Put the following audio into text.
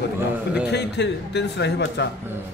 근데 K 댄스라 해봤자.